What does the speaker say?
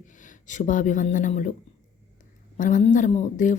శుభాభివందనములు. మనమందరము దేవుని.